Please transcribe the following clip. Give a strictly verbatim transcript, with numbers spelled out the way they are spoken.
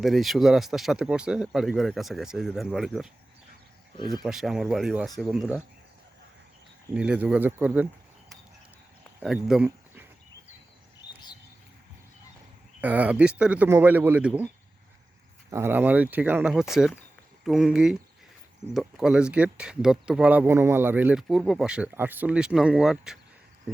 এই সোজা রাস্তার সাথে পড়ছে, বাড়িঘরের কাছাকাছি। এই যে ধান বাড়িঘর, এই যে পাশে আমার বাড়িও আছে। বন্ধুরা, নিলে যোগাযোগ করবেন। একদম বিস্তারিত মোবাইলে বলে দিব। আর আমার এই ঠিকানাটা হচ্ছে টঙ্গী কলেজ গেট, দত্তপাড়া, বনমালা রেলের পূর্ব পাশে, আটচল্লিশ নং ওয়ার্ড।